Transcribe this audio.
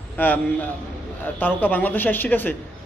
তারকা বাংলাদেশে এসে গেছে।